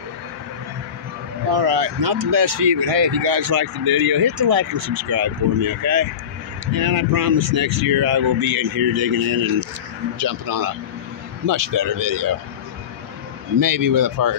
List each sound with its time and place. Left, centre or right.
1.5 s speech: right
7.3 s speech: right
7.9 s speech: right
13.6 s speech: right